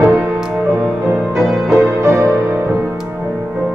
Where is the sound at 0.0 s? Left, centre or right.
Centre.